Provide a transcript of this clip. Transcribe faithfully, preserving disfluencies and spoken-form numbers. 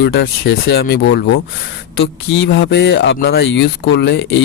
ভিডিওটার শেষে আমি বলবো। তো কিভাবে আপনারা ইউজ করলে এই।